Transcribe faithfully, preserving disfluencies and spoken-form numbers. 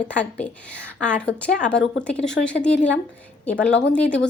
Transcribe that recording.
থাকবে। আর হচ্ছে আবার উপর থেকে একটু সরিষা দিয়ে নিলাম। এবার লবণ দিয়ে দেবো।